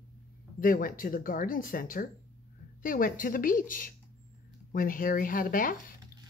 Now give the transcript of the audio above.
They went to the garden center. They went to the beach. When Harry had a bath,